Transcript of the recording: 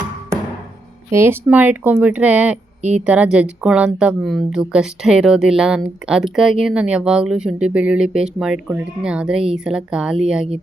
Paste ಮಾಡಿಟ್ಕೊಂಡ್ಬಿಟ್ರೆ ಈ ಥರ ಜಜ್ಕೊಳ್ಳೋಂಥ ಕಷ್ಟ ಇರೋದಿಲ್ಲ. ಅದಕ್ಕಾಗಿ ನಾನು ಯಾವಾಗಲೂ ಶುಂಠಿ ಬೆಳ್ಳುಳ್ಳಿ ಪೇಸ್ಟ್ ಮಾಡಿಟ್ಕೊಂಡಿರ್ತೀನಿ. ಆದರೆ ಈ ಸಲ ಖಾಲಿಯಾಗಿತ್ತು.